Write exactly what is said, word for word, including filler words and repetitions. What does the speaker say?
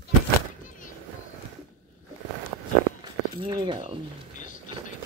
Here we go.